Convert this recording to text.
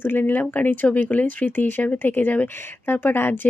তুলে নিলাম, কারণ এই ছবিগুলোই স্মৃতি হিসাবে থেকে যাবে। তারপর রাত।